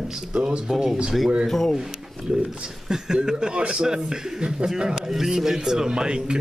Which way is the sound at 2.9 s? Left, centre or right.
Centre.